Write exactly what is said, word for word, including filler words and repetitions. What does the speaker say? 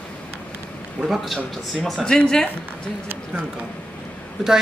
俺ばっか喋っちゃってすいません。全然全然。なんか歌い。